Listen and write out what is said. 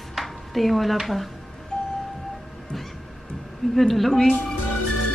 Ito yung wala pa. Oh my God, hala, uy.